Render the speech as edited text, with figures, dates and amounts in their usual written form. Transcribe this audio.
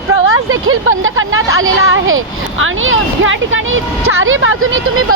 प्रवास देखील बंद करण्यात आलेला आहे आणि ह्या ठिकाणी चारी बाजूनी तुम्ही.